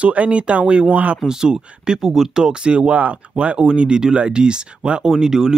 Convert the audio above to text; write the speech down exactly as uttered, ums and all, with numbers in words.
So anytime wey e wan happen so, people go talk say, wow, why Ooni dey do like this? Why Ooni dey always